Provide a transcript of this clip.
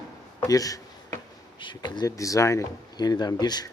Bir şekilde dizayn et, yeniden bir.